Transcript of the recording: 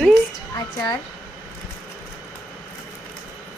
ଆଚାର।